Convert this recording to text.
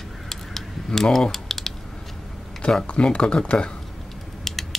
Но так, кнопка как-то.